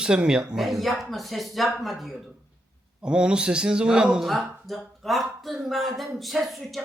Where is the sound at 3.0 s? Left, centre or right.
Centre.